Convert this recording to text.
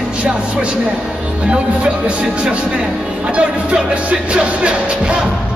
Y'all switch now. I know you felt that shit just now. I know you felt that shit just now. Huh?